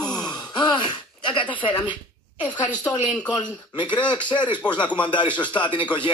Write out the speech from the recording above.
Τα καταφέραμε. Ευχαριστώ, Λίνκολν. Μικρέ, ξέρεις πώς να κουμαντάρεις σωστά την οικογένεια.